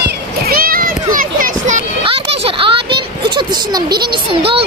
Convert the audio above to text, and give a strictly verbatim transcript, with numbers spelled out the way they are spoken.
Arkadaşlar. Arkadaşlar abim üç atışının birincisini doldu.